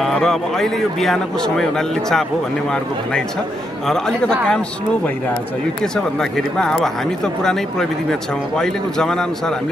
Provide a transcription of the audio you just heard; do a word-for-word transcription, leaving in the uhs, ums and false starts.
र अब अहिले यो बिहानको समय हुनाले चाप हो भन्ने उहाँहरूको भनाइ छ र अलिकता काम स्लो भइरहेछ। यो के छ भन्दाखेरिमा अब हामी त पुरानै प्रविधिमा छौँ, अब अहिलेको जमाना अनुसार हामीले।